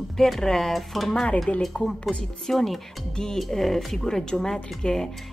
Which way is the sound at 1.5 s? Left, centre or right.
Left.